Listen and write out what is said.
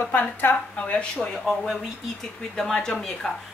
Up on the top, and we'll show you how where we eat it with them at Jamaica.